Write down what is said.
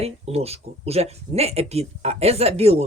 Ложку. Уже не епін, а езабіон.